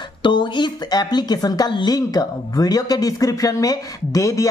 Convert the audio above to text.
तो इस एप्लीकेशन का लिंक वीडियो के डिस्क्रिप्शन में दे दिया।